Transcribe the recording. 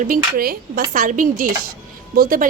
Serving tray বা serving dish বলতে পারি।